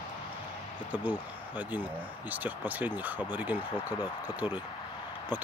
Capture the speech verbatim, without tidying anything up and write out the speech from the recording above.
Это был один из тех последних аборигенных волкодавов, который.